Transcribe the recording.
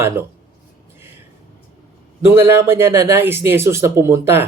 Nung nalaman niya na nais ni Jesus na pumunta